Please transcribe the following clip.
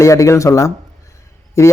விளையாட்டுகள்னு சொல்லலாம். இது.